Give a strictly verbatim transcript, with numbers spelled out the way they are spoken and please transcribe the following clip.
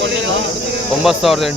ಒಂಬತ್ತು ಸಾವಿರದ ಎಂಟು.